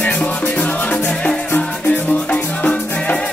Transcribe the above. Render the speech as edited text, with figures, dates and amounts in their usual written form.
(no speech)